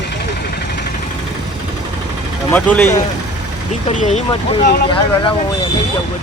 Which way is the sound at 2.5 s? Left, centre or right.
Centre.